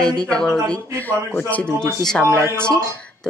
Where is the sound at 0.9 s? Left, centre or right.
Left.